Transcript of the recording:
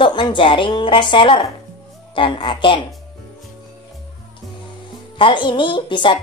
Untuk menjaring reseller dan agen. Hal ini bisa